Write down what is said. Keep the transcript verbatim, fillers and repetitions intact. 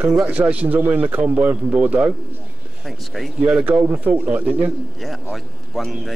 Congratulations on winning the combine from Bordeaux. Thanks, Keith. You had a golden fortnight, didn't you? Yeah, I won the